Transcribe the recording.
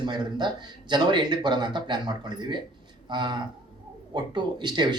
Cinema ಇರೋದ್ರಿಂದ ಜನವರಿ ಎಂಡಿಗೆ ಬರೋಣ ಅಂತ ಪ್ಲ್ಯಾನ್ ಮಾಡ್ಕೊಂಡಿದ್ದೀವಿ. ಒಟ್ಟು ಇಷ್ಟೇ ವಿಷಯ.